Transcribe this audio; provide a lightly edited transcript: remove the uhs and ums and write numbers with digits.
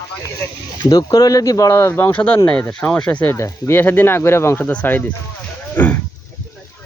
দুঃখ রইলে কি বড় বংশধর নাই এদের, সমস্যা হচ্ছে এটা। বিয়ে শাদী না করে বংশধর ছাড়িয়ে দিছে।